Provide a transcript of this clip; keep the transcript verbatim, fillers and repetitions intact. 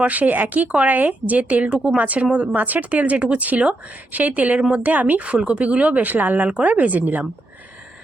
সেই একই কড়াইয়ে যে তেলটুকু মাছের মাছের তেল যেটুকু ছিল, সেই তেলের মধ্যে আমি ফুলকপিগুলোও বেশ লাল লাল করে ভেজে নিলাম।